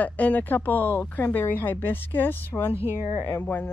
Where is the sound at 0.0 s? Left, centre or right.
Left.